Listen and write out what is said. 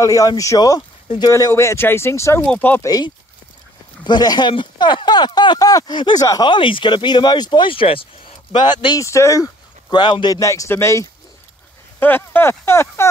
I'm sure, and do a little bit of chasing. So will Poppy. But looks like Harley's going to be the most boisterous. But these two, grounded next to me.